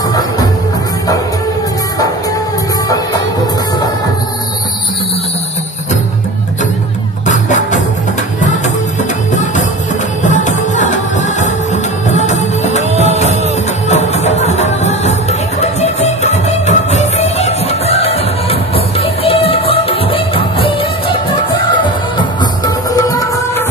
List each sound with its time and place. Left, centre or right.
2.9 s music: centre
7.2 s music: left
9.3 s music: left
12.9 s music: right
13.8 s music: left
22.9 s music: centre